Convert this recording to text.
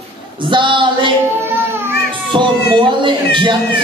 198.